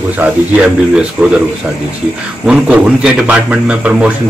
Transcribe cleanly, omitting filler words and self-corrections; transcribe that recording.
घुसा दीजिए, MBBS को उधर घुसा दीजिए, उनको उनके डिपार्टमेंट में प्रमोशन।